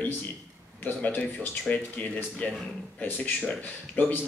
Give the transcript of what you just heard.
Easy. Doesn't matter if you're straight, gay, lesbian, bisexual. Love is